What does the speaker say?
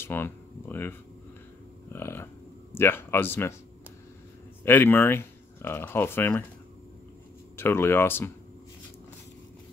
One, I believe. Yeah, Ozzie Smith. Eddie Murray, Hall of Famer. Totally awesome.